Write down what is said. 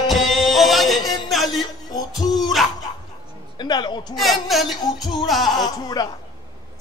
Ó wá ní ìnàlí òtúrà. Innal òtúrà. Ìnàlí òtúrà. Òtúrà.